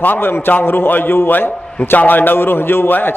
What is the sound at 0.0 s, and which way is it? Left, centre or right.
A man's voice, left.